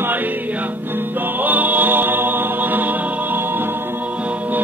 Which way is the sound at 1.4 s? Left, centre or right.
Right.